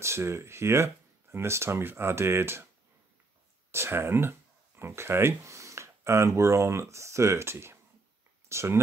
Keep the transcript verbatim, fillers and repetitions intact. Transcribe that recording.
To here, and this time we've added ten, okay, and we're on thirty. So now